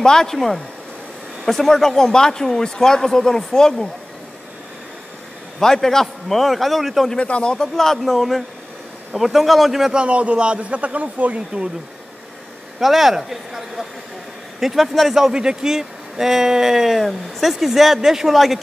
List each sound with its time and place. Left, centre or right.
0.0 s speech: centre
5.6 s a man's voice: centre
7.2 s speech: left
7.5 s a man's voice: centre
9.9 s speech: right
12.7 s a man's voice: centre